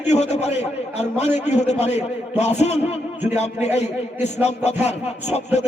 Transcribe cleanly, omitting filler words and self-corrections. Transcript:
কি হতে পারে আর মানে কি হতে পারে? তো আসুন, যদি আপনি এই ইসলাম কথার শব্দকে।